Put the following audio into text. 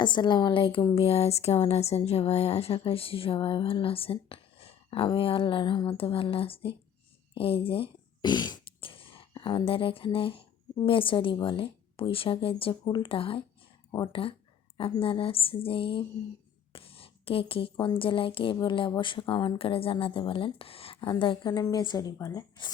আসসালামু আলাইকুম বিয়াস, কেমন আছেন সবাই? আশা করছি সবাই ভালো আছেন। আমি আল্লাহর রহমতে ভালো আছি। এই যে আমাদের এখানে মেচরি বলে পুঁই শাকের যে ফুলটা হয় ওটা। আপনারা যে কে কে কোন জেলায় কে বলে অবশ্য কমেন্ট করে জানাতে বলেন। আমাদের এখানে মেচরি বলে।